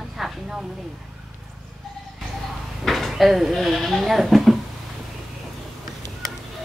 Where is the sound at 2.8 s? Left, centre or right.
Centre.